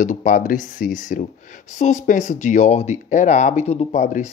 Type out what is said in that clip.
Do Padre Cícero. Suspenso de ordem, era hábito do Padre.